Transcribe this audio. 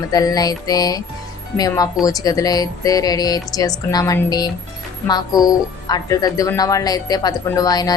తల్లిని అయితే మేము మా పూజ గదిలో అయితే రెడీ అయితే చేసుకున్నామండి. మాకు అట్ల తద్ది ఉన్న వాళ్ళు అయితే 11 వాయినాలు.